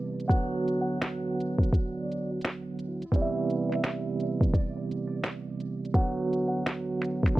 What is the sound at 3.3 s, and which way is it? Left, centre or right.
Music, centre.